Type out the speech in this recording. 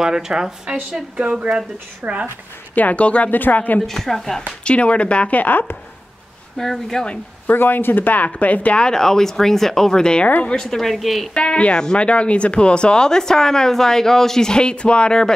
Water trough. I should go grab the truck. Yeah, go grab the truck and the truck up. Do you know where to back it up? Where are we going? We're going to the back, but if Dad always brings it over there. Over to the red gate. Yeah, my dog needs a pool. So all this time I was like, oh, she hates water, but